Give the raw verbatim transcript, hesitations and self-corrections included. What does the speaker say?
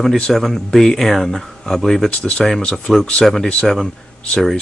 seventy-seven B N. I believe it's the same as a Fluke seventy-seven series.